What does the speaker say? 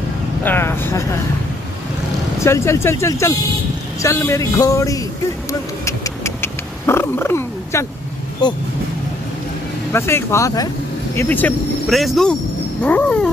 चल चल चल चल चल चल मेरी घोड़ी चल। ओ वैसे एक बात है, ये पीछे रेस दूं।